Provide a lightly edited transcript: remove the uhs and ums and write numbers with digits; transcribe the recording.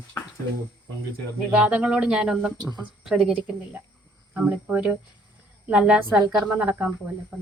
പങ്കുചേർന്നില്ല. വിവാദങ്ങളോട് ഞാനൊന്നും പ്രതികരിക്കുന്നില്ല. നമ്മളിപ്പോൾ ഒരു നല്ല സൽക്കർമ്മം നടക്കാൻ പോകല്ലേ, അപ്പം.